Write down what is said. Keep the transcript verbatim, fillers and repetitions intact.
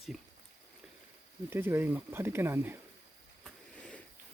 집. 돼지가 여기 막 파디게 놨네요.